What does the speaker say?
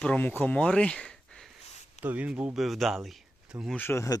Про мухомори, то він був би вдалий. Тому що